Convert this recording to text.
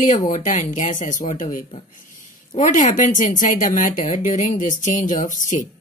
Water and gas as water vapor. What happens inside the matter during this change of state?